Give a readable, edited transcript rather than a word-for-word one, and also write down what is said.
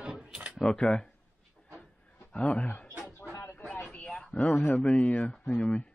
Okay. I don't have any thing on me.